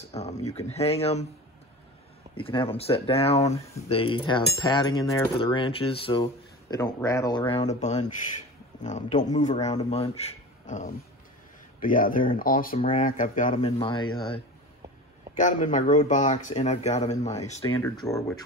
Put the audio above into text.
You can hang them. You can have them set down. They have padding in there for the wrenches so they don't rattle around a bunch, don't move around a bunch. But yeah, they're an awesome rack. I've got them in my road box, and I've got them in my standard drawer, which